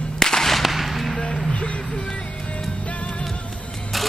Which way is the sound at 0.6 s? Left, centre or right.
Centre.